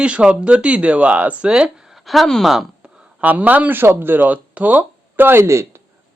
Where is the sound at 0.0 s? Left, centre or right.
Centre.